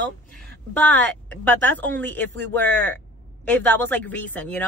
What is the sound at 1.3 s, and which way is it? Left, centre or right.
Speech, centre.